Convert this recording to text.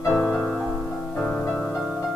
(no speech)